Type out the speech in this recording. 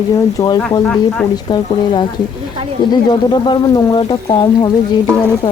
জন্য জল ফল দিয়ে পরিষ্কার করে রাখি, যদি যতটা পারবো নোংরাটা কম হবে যেটুকুনি।